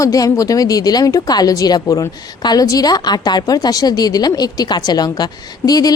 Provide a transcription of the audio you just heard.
মধ্যে আমি প্রথমে দিয়ে দিলাম একটু কালো জিরা ফোড়ন, কালো জিরা, আর তারপর তার সাথে দিয়ে দিলাম একটি কাঁচা লঙ্কা দিয়ে দিলাম।